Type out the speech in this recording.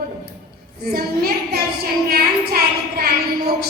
सम्यक दर्शन, ज्ञान, चारित्र आणि मोक्ष.